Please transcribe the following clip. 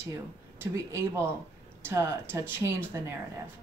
To be able to change the narrative.